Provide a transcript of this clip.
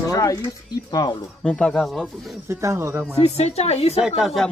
Jailson e Paulo. Vamos pagar logo, você tá logo amanhã. Se sente aí, seu Tá.